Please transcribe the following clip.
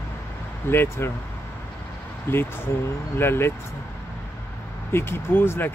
Letter, l'étron, la lettre, et qui pose la